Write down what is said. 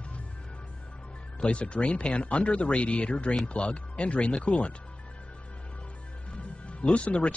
Place a drain pan under the radiator drain plug and drain the coolant. Loosen the